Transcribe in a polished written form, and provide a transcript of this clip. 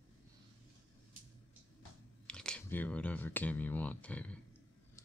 It can be whatever game you want, baby.